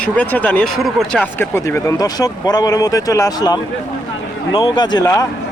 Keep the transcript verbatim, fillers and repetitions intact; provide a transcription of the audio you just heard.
শুভেচ্ছা জানিয়ে শুরু করছে আজকের প্রতিবেদন। দর্শক, বরাবরের মতো চলে আসলাম নওগাঁ জেলা।